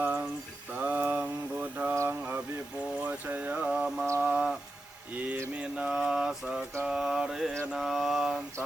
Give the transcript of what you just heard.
Taṃ buddhaṃ abhipūjayāma. Iminā sakkārena